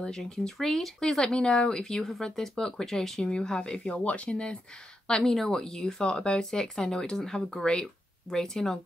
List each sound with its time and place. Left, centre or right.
0.0 s speech: centre